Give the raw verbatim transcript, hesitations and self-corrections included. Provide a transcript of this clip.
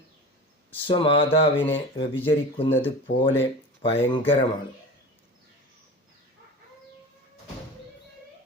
സ്വമാതാവിനെ വ്യഭിചരിക്കുന്നത് പോലെ ഭയങ്കരമാണ്.